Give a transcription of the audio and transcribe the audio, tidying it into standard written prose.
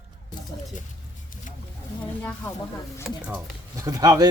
ยาเขาบ่ค่ะ เข้าถามได้